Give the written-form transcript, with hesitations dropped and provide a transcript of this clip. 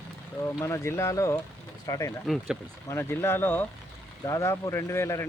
So మన జిల్లాలో start అయిందా? చెప్పండి. మన జిల్లాలో దాదాపు 2200.